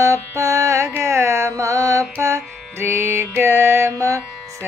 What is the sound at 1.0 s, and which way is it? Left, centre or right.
Music, right.